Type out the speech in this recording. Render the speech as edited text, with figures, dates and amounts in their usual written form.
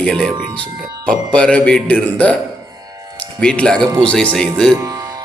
அப்படின்னு சொல்கிறார். பப்பர வீட்டு இருந்தால் வீட்டில் அகப்பூசை செய்து